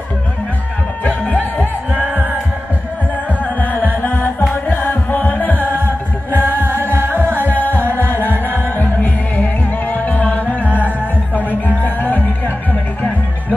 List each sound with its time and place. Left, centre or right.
1.0 s music: left
2.0 s music: right
3.4 s music: left
5.7 s music: right
7.5 s music: left